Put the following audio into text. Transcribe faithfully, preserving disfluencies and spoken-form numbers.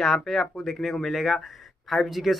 यहाँ पे आपको देखने को मिलेगा फाइव जी के।